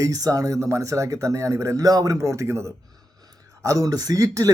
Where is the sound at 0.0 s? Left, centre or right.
Right.